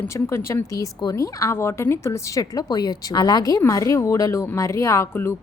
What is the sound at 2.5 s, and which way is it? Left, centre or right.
A woman's voice, left.